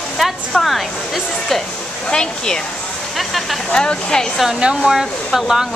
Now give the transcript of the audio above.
That's fine. This is good. Thank you. Okay, so no more long.